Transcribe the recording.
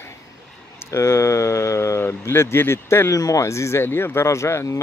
البلاد ديالي tellement عزيزه عليا لدرجة ان.